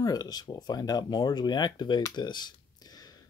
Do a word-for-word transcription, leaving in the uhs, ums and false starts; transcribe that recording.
We'll find out more as we activate this.